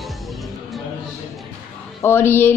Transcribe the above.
और ये।